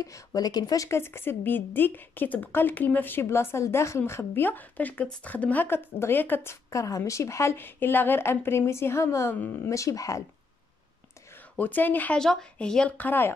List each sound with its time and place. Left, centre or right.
0.0 s speech: left
0.8 s a woman's voice: left
9.3 s a woman's voice: left
9.7 s a woman's voice: left
11.5 s a woman's voice: left
12.2 s speech: centre
12.9 s a woman's voice: left